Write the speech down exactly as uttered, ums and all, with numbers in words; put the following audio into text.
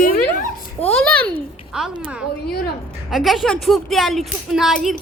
Oğlum. Alma. Oynuyorum. Arkadaşlar, çok değerli, çok nadir.